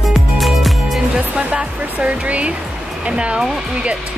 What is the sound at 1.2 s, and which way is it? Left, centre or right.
Speech, right.